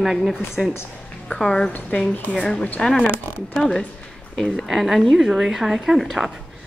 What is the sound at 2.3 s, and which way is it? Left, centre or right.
Speech, right.